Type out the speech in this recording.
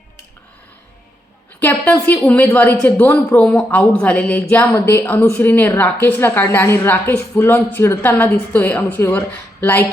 Captaincy उमेदवारीचे दोन promo out झालेले, ज्यामध्ये अनुश्रीने राकेशला काढले आणि राकेश फुल ऑन चिडताना दिसतोय अनुश्रीवर. लाईक.